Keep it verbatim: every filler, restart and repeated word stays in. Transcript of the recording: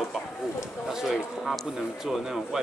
保护，那所以它不能做那种外。